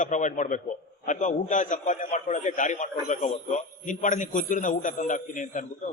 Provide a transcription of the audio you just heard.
Provide ಮಾಡ್ಬೇಕು ಅಥವಾ ಊಟ ಸಂಪಾದನೆ ಮಾಡ್ಕೊಳ್ಳೋಕೆ ದಾರಿ ಮಾಡ್ಕೊಡ್ಬೇಕು ಹೊರತು ನಿನ್ ಪಾಡ ನೀನ್ ಕೂತಿರೋ ನಾ ಊಟ ತಂದಾಕ್ತೀನಿ ಅಂತ ಅನ್ಬಿಟ್ಟು.